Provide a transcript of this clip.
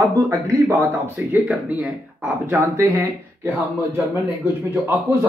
अब अगली बात आपसे ये करनी है, आप जानते हैं कि हम जर्मन लैंग्वेज में जो।